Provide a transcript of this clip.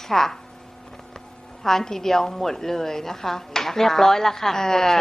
ค่ะ ทานทีเดียวหมดเลยนะคะ เรียบร้อยแล้วค่ะโอเค